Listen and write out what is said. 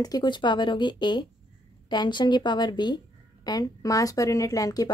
की कुछ पावर होगी ए, टेंशन की power B and mass per unit length की।